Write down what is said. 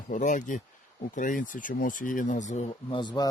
Городі. Українці чомусь її назвали.